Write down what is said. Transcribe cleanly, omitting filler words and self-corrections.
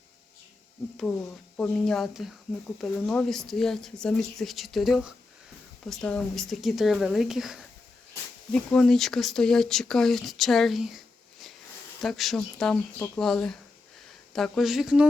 Поміняти. Ми купили нові, стоять замість цих чотирьох. Поставимо ось такі три великих віконечка стоять, чекають черги. Так що там поклали також вікно.